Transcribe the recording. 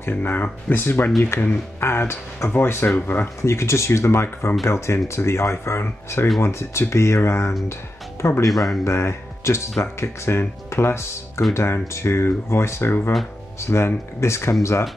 In now. This is when you can add a voiceover. You can just use the microphone built into the iPhone. So we want it to be around, probably around there, just as that kicks in. Plus, go down to voiceover. So then this comes up.